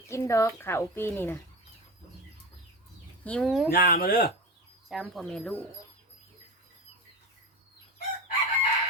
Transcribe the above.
กินดอกข้าวปีนี่นะ หิว ย่ามาเด้อ สามพ่อแม่ลูก